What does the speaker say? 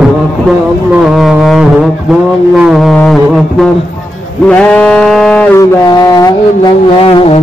أكبر، الله أكبر، الله أكبر، لا إله إلا الله.